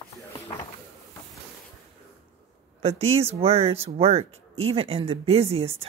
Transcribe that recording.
But these words work even in the busiest